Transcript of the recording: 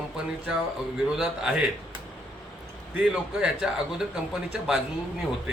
कंपनीच्या विरोधात आहेत, ते लोक याच्या अगोदर कंपनीच्या बाजूने होते.